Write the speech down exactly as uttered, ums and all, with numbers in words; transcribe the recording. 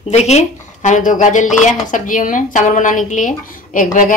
देखिए, हमने दो गाजर लिया है सब्जियों में सांभर बनाने के लिए, एक बैगन।